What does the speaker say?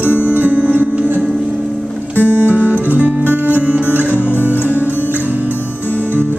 (no speech)